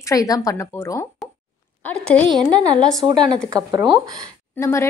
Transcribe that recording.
Fry தான் பண்ண போகிறோம். அடுத்து எண்ணெய் நல்லா சூடானதுக்கப்புறம் நம்ம